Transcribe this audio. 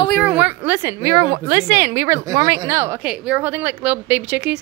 We were warm. Listen, we were warming. No, okay, we were holding like little baby chickies.